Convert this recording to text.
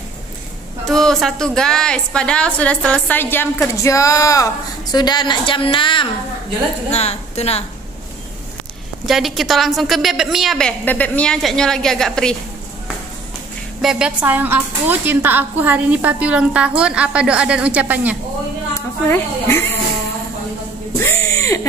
Tuh satu guys, padahal sudah selesai jam kerja. Sudah nak jam 6. Nah, tu nah. Jadi kito langsung ke Bebek Mia be. Bebek Mia caknyo lagi agak perih. Bebek sayang aku, cinta aku, hari ini papi ulang tahun, apa doa dan ucapannya? Apa eh?